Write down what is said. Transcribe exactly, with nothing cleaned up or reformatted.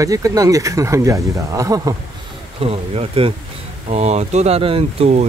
아직 끝난 게 끝난 게 아니다. 어, 여하튼 어, 또 다른 또.